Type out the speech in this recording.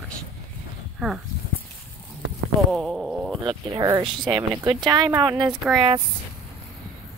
Huh. Oh, look at her. She's having a good time out in this grass.